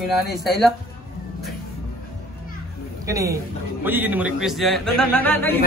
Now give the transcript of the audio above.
Nani style ah. Kani, mo yun mo request diya. Na.